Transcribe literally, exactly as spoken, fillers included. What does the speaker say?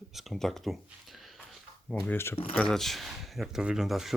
Z kontaktu. Mogę jeszcze pokazać, jak to wygląda w środku.